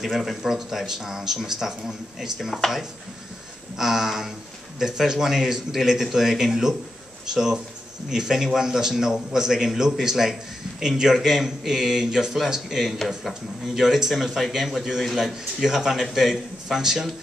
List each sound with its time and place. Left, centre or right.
0.0 s speech: centre